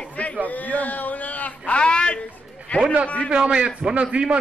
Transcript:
Bist du ab hier? 100, wie viel haben wir jetzt? 107.